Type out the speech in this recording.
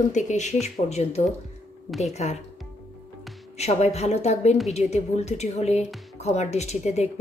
থেকে শেষ পর্যন্ত দেখার। সবাই ভালো থাকবেন। ভিডিওতে ভুল ত্রুটি হলে ক্ষমার দৃষ্টিতে দেখবেন।